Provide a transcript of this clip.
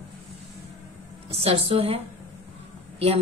सरसों है, यह।